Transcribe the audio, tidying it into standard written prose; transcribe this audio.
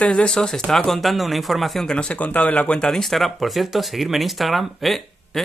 Antes de eso, os estaba contando una información que no os he contado en la cuenta de Instagram. Por cierto, seguirme en Instagram,